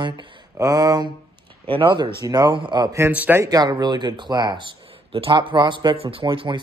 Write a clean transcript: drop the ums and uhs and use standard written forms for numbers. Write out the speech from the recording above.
And others, you know. Penn State got a really good class. The top prospect from 2024.